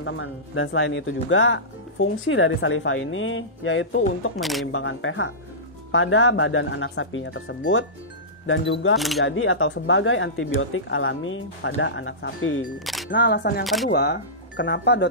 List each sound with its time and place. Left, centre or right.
0.0 s speech: left
4.4 s speech: centre
4.7 s speech: left
8.9 s speech: centre
9.2 s speech: left
12.7 s speech: centre
13.1 s speech: left